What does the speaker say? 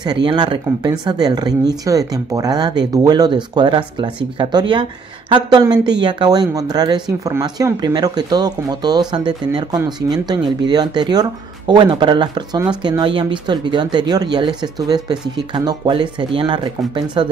Serían las recompensas del reinicio de temporada de duelo de escuadras clasificatoria. Actualmente ya acabo de encontrar esa información. Primero que todo, como todos han de tener conocimiento en el video anterior, o bueno, para las personas que no hayan visto el video anterior, ya les estuve especificando cuáles serían las recompensas.